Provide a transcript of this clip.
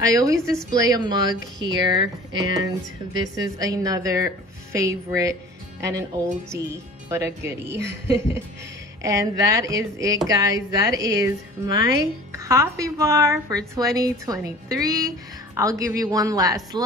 I always display a mug here, and this is another favorite and an oldie, but a goodie. And that is it, guys. That is my coffee bar for 2023. I'll give you one last look.